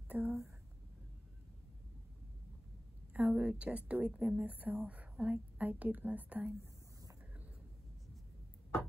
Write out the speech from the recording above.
I will just do it by myself like I did last time.